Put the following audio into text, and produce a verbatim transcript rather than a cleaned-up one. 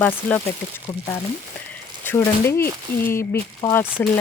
బస్సులో పెట్టించుకుంటాను. చూడండి, ఈ బిగ్ పార్సిల్.